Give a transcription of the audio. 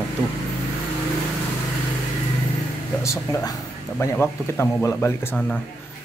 Tuh. Nggak banyak waktu kita mau bolak-balik ke sana.